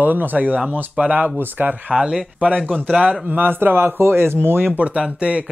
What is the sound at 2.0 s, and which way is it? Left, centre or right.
Speech, centre.